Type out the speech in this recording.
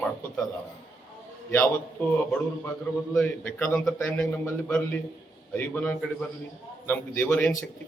ಮಾಡ್ಕೋತಾ ಇದಾರ. ಯಾವತ್ತು ಬಡವ್ರ ಬಗ್ರ ಬದಲು ಬೇಕಾದಂಥ ಟೈಮ್ನಾಗ ನಮ್ಮಲ್ಲಿ ಬರಲಿ, ಅಯ್ಯೂಬನ ಕಡೆ ಬರಲಿ, ನಮ್ಗೆ ದೇವರ ಏನು ಶಕ್ತಿ.